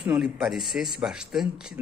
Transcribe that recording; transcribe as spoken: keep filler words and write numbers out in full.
Não lhe parecesse bastante.